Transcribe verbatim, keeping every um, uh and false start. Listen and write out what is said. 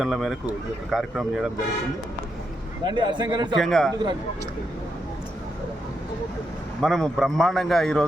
మేరకు ఈ యొక్క కార్యక్రమం చేయడం జరుగుతుంది. ముఖ్యంగా మనము బ్రహ్మాండంగా ఈరోజు.